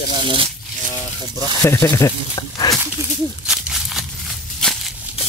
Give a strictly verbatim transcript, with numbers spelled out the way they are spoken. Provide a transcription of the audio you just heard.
Uh, cobra.